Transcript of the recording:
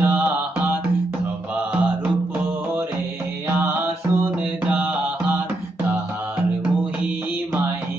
যাহার, সবার উপরে আসন যাহার, তাহার মহিমায়।